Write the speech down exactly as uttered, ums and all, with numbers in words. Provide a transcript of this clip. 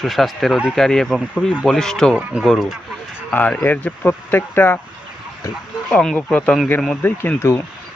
সুস্বাস্থ্যের অধিকারী এবং খুবই বলিষ্ঠ গরু। আর এর যে প্রত্যেকটা অঙ্গ প্রত্যঙ্গের মধ্যেই কিন্তু।